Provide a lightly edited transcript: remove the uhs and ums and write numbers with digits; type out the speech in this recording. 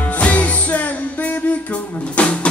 She said, baby, come and